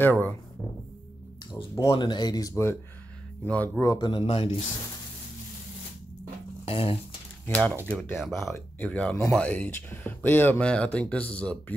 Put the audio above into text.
Era. I was born in the 80s, but you know, I grew up in the 90s. And yeah, I don't give a damn about it if y'all know my age. But yeah, man, I think this is a